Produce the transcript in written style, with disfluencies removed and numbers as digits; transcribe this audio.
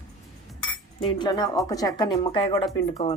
దీంట్లోనే ఒక చెక్క నిమ్మకాయ కూడా పిండుకోవాలి.